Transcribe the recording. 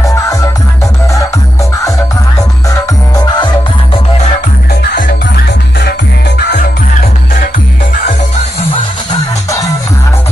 (no speech)